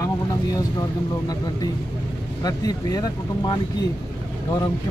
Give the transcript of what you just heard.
రామగుండం నియోజకవర్గంలో ఉన్నటువంటి ప్రతి పేద కుటుంబానికి గౌరవ.